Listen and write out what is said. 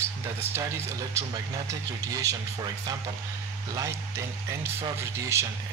That studies electromagnetic radiation, for example, light and infrared radiation.